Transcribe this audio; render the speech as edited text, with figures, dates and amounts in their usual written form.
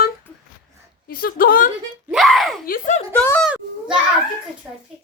Yusuf don. Ne? Yusuf don. La artık kaçıyor.